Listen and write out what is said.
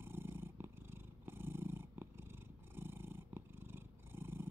(no speech)